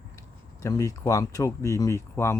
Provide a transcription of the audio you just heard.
จะมีความโชคดีมีความ